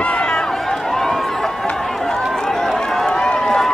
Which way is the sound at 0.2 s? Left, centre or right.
Centre.